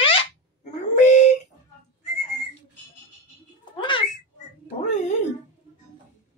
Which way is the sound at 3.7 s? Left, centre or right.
Centre.